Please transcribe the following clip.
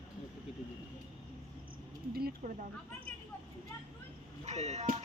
কেটে দিলাম। ডিলিট করে দাও।